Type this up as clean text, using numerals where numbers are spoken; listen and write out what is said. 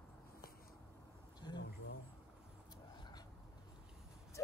这两双。